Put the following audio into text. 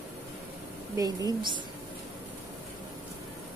Bay leaves.